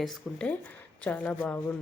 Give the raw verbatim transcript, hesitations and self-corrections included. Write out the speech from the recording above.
వేసుకుంటే చాలా బాగుంటుంది.